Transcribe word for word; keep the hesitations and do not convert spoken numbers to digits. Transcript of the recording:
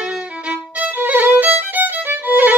(no speech)